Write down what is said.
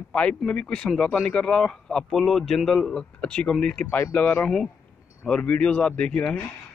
Pipe में भी कोई समझौता नहीं कर रहा, अपोलो जिंदल अच्छी कंपनी के पाइप लगा रहा हूँ और वीडियोज़ आप देख ही रहे हैं।